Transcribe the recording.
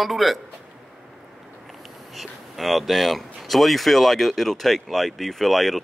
Do that. Oh, damn. So what do you feel like it'll take? Like, do you feel like it'll